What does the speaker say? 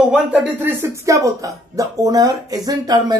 133(6) क्या बोलता? The owner, agent और।